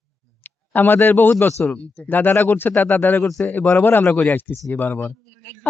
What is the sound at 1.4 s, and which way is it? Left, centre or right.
Speech, left.